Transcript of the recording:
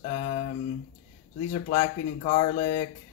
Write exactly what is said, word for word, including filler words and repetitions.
Um, so these are black bean and garlic.